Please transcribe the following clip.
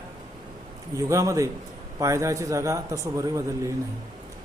युगामध्ये पायदळाची जागा तसोबरही बदललेली नाही.